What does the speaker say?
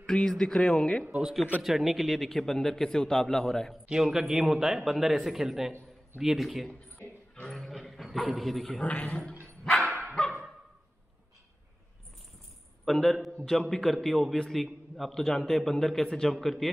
Trees दिख रहे होंगे, उसके ऊपर चढ़ने के लिए देखिए बंदर कैसे उतावला हो रहा है। ये उनका गेम होता है, बंदर ऐसे खेलते हैं। ये देखिए देखिए देखिए देखिए, बंदर जंप भी करती है। ऑब्वियसली आप तो जानते हैं बंदर कैसे जंप करती है।